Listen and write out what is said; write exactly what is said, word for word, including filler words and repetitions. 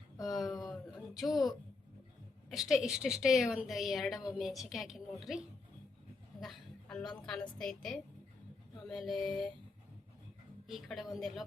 ಒಂಚೂರು ಅಷ್ಟೇ, ಇಷ್ಟಿಷ್ಟೇ ಒಂದು ಎರಡು ಮೆಣ್ಸಿನ್ಕಾಯಿ ಹಾಕಿ ನೋಡ್ರಿ. ಈಗ ಅಲ್ಲೊಂದು ಕಾಣಿಸ್ತೈತೆ, ಆಮೇಲೆ ಈ ಕಡೆ ಒಂದೆಲ್ಲೋ.